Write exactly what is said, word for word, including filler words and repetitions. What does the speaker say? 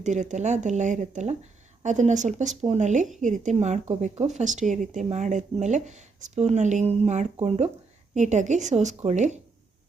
ಇರುತ್ತಲ್ಲ, ಅದೆಲ್ಲ ಇರುತ್ತಲ್ಲ, ಅದನ್ನು ಸ್ವಲ್ಪ ಸ್ಪೂನಲ್ಲಿ ಈ ರೀತಿ ಮಾಡ್ಕೋಬೇಕು. ಫಸ್ಟ್ ಈ ರೀತಿ ಮಾಡಿದ್ಮೇಲೆ ಸ್ಪೂನಲ್ಲಿ ಹಿಂಗೆ ಮಾಡಿಕೊಂಡು ನೀಟಾಗಿ ಸೋಸ್ಕೊಳ್ಳಿ.